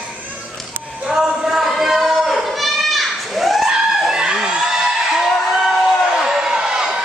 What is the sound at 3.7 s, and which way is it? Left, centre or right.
Screaming, centre.